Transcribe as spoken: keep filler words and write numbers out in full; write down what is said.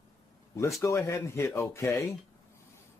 Let's go ahead and hit okay.